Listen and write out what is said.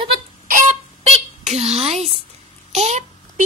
Dapat epic guys. Epic.